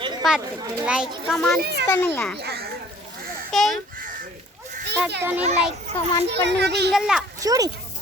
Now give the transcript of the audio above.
பார்த்துட்டு like comments பண்ணுங்க. Okay, பார்த்தோன்னே லைக் கமெண்ட் பண்ணுறீங்களா? சூடி.